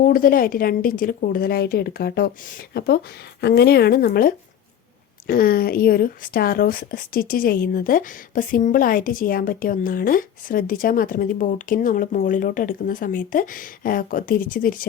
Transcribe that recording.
കൂടുതലായിട്ട് 2 ഇഞ്ചിൽ കൂടുതലായിട്ട് എടുക്കാം കേട്ടോ. അപ്പോൾ അങ്ങനെയാണ് നമ്മൾ ഈ ഒരു star rose stitch ചെയ്യുന്നത്. അപ്പോൾ സിമ്പിളായിട്ട് ചെയ്യാൻ പറ്റിയ ഒന്നാണ്, ശ്രദ്ധിച്ചാൽ മാത്രം മതി. ബോട്ട്കിൻ നമ്മൾ മുകളിലോട്ട് എടുക്കുന്ന സമയത്ത് തിരിച്ച് തിരിച്ച്.